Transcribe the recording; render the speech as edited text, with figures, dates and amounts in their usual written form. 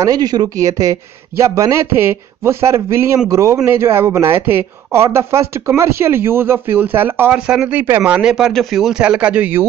जो शुरू किए थे या बने थे वो सर विलियम ग्रोव ने जो है वो बनाए थे। और the first commercial use of fuel cell, और सनती पैमाने पर जो फ्यूल सेल का जो यूज़।